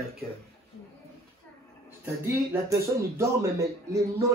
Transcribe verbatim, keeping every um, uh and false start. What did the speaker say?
Cœur. C'est-à-dire, la personne dort, mais les noms.